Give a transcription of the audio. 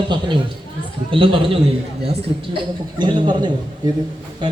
പറഞ്ഞോ? എല്ലാം പറഞ്ഞോ നീ? ഞാൻ സ്ക്രിപ്റ്റ്. നീ എല്ലാം പറഞ്ഞോ? ഏത്?